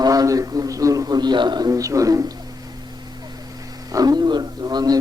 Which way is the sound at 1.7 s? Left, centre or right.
Right.